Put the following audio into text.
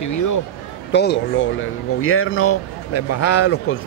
Recibido todo, el gobierno, la embajada, los consulados.